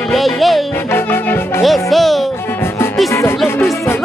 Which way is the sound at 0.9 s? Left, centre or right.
Left.